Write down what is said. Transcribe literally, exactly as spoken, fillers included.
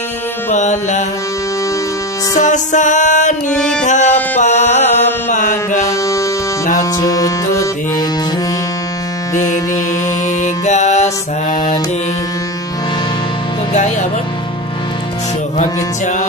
বালা সা সা নি ধা পা মা গা, নাচো তো দেখি রে রে গা সা রে। তো গাই আবার। সোহাগ।